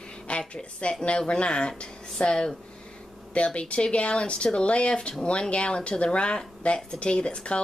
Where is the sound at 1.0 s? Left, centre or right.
Left.